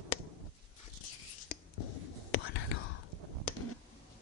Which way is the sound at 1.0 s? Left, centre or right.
Left.